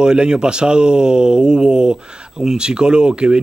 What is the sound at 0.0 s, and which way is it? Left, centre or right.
A man's voice, right.